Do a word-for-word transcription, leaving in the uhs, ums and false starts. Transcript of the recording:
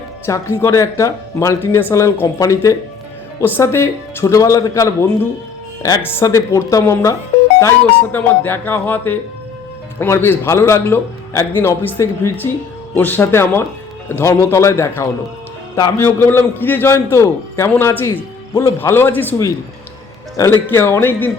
চাকরি করে একটা মাল্টিন্যাশনাল কোম্পানিতে। ওর সাথে ছোটোবেলাকার বন্ধু, একসাথে পড়তাম আমরা। তাই ওর সাথে আমার দেখা হওয়াতে আমার বেশ ভালো লাগলো। একদিন অফিস থেকে ফিরছি, ওর সাথে আমার ধর্মতলায় দেখা হলো। তা আমি ওকে বললাম, কিরে জয়ন্ত, কেমন আছিস? বললো, ভালো আছি সুবীর। তাহলে কি অনেক দিন।